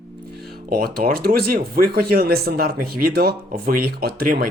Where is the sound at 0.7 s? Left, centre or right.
Right.